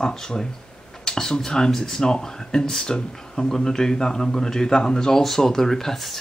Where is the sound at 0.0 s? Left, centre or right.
Centre.